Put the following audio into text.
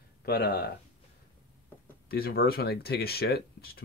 But these inverts, when they take a shit, just to